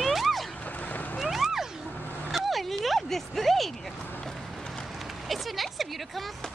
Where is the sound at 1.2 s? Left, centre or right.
Centre.